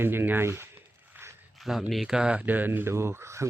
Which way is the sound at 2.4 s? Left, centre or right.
Right.